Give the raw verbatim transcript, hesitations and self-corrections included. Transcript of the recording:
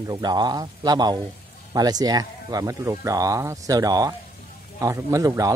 Ruột đỏ lá bầu Malaysia và mít ruột đỏ sơ đỏ, à, mít ruột đỏ.